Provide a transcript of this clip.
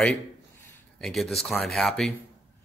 And get this client happy.